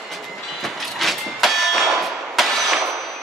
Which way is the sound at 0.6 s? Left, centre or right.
Centre.